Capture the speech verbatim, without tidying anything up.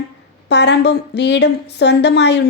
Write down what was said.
പറമ്പും വീടും സ്വന്തമായുണ്ട്.